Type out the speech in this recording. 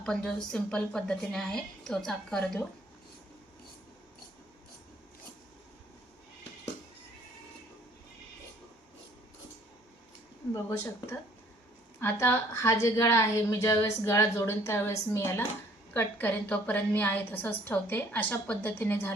आपण जो सिंपल पद्धतीने आहे तोच आकार देऊ. बघू शकता. आता हा जे गळा आहे, मी ज्यावेळेस गळा जोडून त्यावेळेस मी याला कट करेन, तोपर्यंत मी आहे तसंच ठेवते. अशा पद्धतीने झालं.